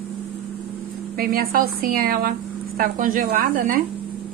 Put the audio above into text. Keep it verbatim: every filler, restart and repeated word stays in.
Bem, minha salsinha, ela estava congelada, né?